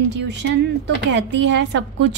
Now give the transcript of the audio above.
Intuition तो कहती है सब कुछ।